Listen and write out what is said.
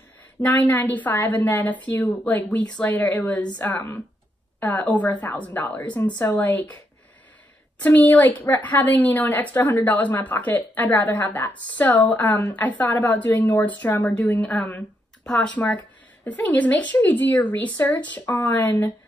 $995, and then a few like weeks later it was over $1,000. And so like, to me, like having, you know, an extra $100 in my pocket, I'd rather have that. So I thought about doing Nordstrom or doing Poshmark. The thing is, make sure you do your research on